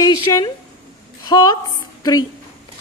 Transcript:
HOX3.